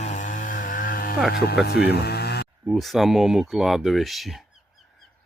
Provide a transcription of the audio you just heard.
Так що працюємо у самому кладовищі.